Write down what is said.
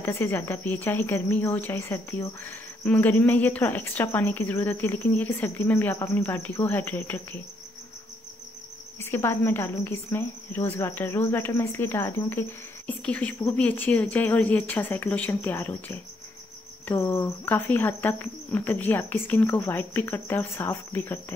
से ज़्यादा पिए, चाहे गर्मी हो चाहे सर्दी हो। गर्मी में ये थोड़ा एक्स्ट्रा पानी की ज़रूरत होती है, लेकिन ये कि सर्दी में भी आप अपनी बॉडी को हाइड्रेट रखें। इसके बाद मैं डालूँगी इसमें rose water. Rose water मैं इसलिए डाल रही हूँ कि इसकी खुशबू भी अच्छी हो जाए और ये अच्छा सा एक लोशन तैयार हो जाए। तो काफ़ी हद तक मतलब ये आपकी स्किन को वाइट भी करता है और सॉफ्ट भी करता है।